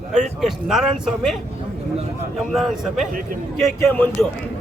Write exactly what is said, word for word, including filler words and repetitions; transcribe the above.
Identification Narayana Swamy, M Narayana Swamy, K K Manju.